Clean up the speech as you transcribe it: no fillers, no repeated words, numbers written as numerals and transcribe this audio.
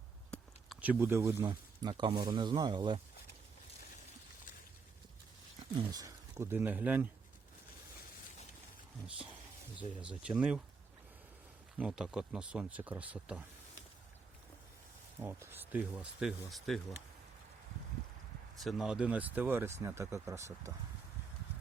Чи буде видно на камеру, не знаю, але ось, куди не глянь. Ось, я затінив. Ну так от на сонці красота. От, стигла, стигла, стигла. Це на 11 вересня така красота.